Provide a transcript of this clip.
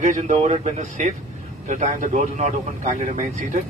Luggage in the overhead bin is safe. Till the time the door do not open, kindly remain seated.